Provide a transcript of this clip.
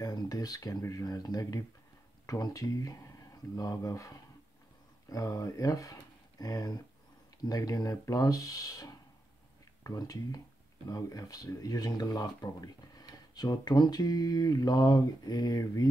And this can be written as negative 20 log of f and negative plus 20 log f using the log property. So 20 log av.